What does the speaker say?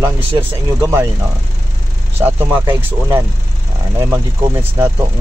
Lang i-share sa inyo gamay, no, sa ato mga kaigsuonan. Na mga comments nato.